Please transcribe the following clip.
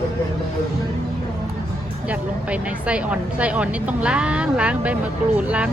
ยัดลงไปในไส้อ่อน ไส้อ่อนนี่ต้องล้าง ล้างใบมะกรูด ล้าง